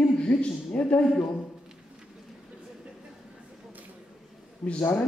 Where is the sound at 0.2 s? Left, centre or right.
Left.